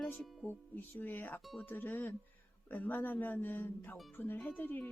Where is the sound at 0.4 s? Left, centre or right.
Left.